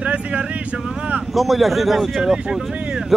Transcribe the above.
Trae cigarrillo, mamá. ¿Cómo es la gente? Los puchos.